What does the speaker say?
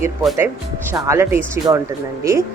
ఎగిరిపోతాయి, చాలా టేస్టీగా ఉంటుందండి.